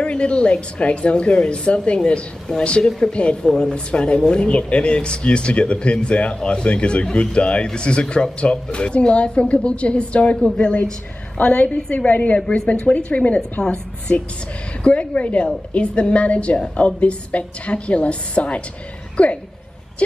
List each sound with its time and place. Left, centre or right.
0.0 s speech: left
11.3 s a woman's voice: left
12.4 s a woman's voice: left